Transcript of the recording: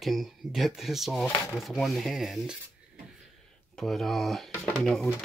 Can get this off with one hand, but you know, it would